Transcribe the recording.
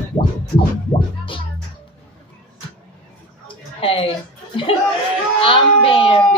Hey, I'm Bambi.